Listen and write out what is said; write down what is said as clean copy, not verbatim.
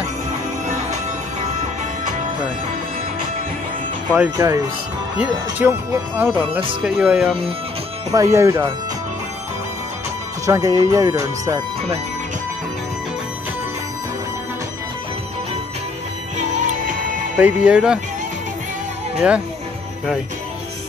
Okay. 5 goes. Hold on, let's get you a, what about a Yoda? To try and get you a Yoda instead. Come here. Baby Yoda? Yeah? Okay.